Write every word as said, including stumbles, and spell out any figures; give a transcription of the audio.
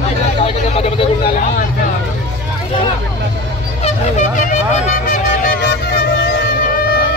मध्ये मध्ये.